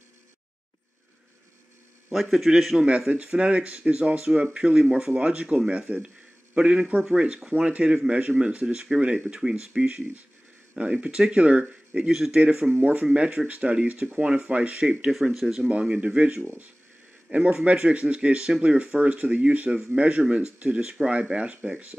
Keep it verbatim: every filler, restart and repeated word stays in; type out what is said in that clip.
Like the traditional methods, phenetics is also a purely morphological method, but it incorporates quantitative measurements to discriminate between species. Uh, in particular, it uses data from morphometric studies to quantify shape differences among individuals. And morphometrics in this case simply refers to the use of measurements to describe aspects